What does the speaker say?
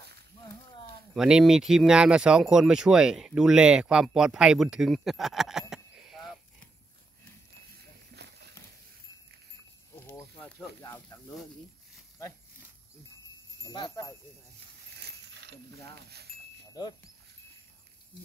วันนี้มีทีมงานมาสองคนมาช่วยดูแลความปลอดภัยบุญถึง โอ้โห มาเชือกยาวจังเลยนี่ ไป ไป เดิน